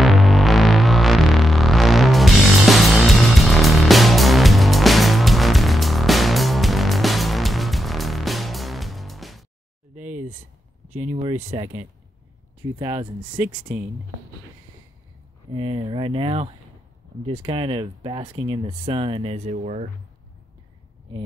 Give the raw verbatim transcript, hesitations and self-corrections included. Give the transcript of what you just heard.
Today is January second, two thousand sixteen, and right now I'm just kind of basking in the sun, as it were.